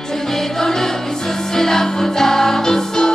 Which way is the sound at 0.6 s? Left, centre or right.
Centre.